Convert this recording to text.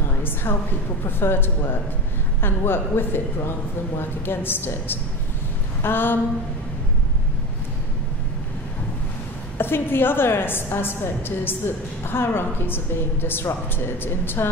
How people prefer to work and work with it rather than work against it. I think the other aspect is that hierarchies are being disrupted in terms